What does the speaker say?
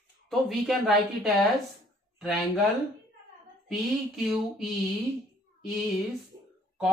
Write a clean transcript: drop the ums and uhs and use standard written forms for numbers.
तो we can write it as triangle PQE is